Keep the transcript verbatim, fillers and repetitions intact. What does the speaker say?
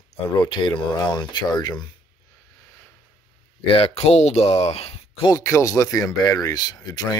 I rotate them around and charge them. Yeah, cold, uh, cold kills lithium batteries. It drains.